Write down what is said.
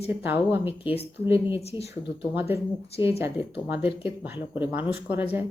তাও আমি কেস তুলে নিয়েছি শুধু তোমাদের মুখ চেয়ে, যাদের তোমাদেরকে ভালো করে মানুষ করা যায়।